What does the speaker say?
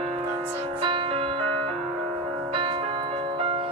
Insects.